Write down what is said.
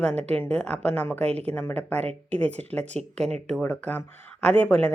വന്നിട്ടുണ്ട്. അപ്പം നമുക്കതിലേക്ക് നമ്മുടെ പരട്ടി വെച്ചിട്ടുള്ള ചിക്കൻ ഇട്ട് കൊടുക്കാം. അതേപോലെ.